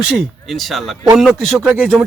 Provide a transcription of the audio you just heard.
খুশি? ইনশাআল্লাহ। অন্য কৃষকরা কি এই জমি?